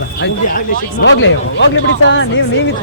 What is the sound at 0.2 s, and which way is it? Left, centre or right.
Speech, left.